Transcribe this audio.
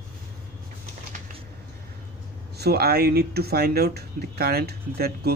So I need to find out the current that goes.